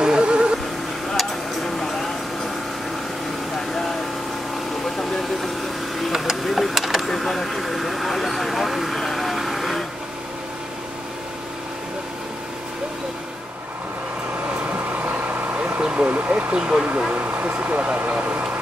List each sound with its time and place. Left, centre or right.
0.0 s music: right
1.1 s a sound: centre
4.8 s vehicle: centre
6.4 s a sound: centre
7.1 s vehicle: centre
14.7 s vehicle: right
15.8 s vehicle: right
16.1 s a sound: right
17.1 s vehicle: right